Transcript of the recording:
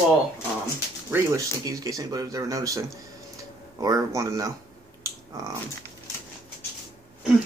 All regular Slinkies, in case anybody was ever noticing or wanted to know.